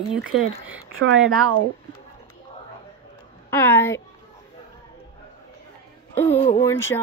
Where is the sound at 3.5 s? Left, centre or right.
Centre.